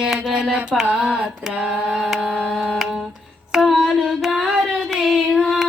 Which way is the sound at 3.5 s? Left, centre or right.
Centre.